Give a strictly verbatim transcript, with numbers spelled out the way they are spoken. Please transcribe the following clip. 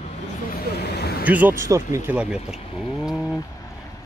Жүз отуз төрт миң километр.